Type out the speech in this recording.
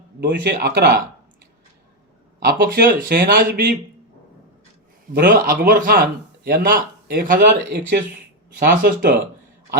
211, अपक्ष शहनाज बी भ्र अकबर खान यांना 1166.